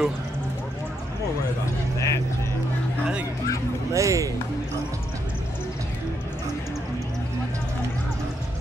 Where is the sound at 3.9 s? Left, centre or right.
Right.